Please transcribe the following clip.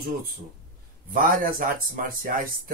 Jutsu. Várias artes marciais.